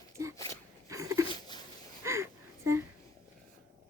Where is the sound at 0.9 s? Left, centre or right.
Centre.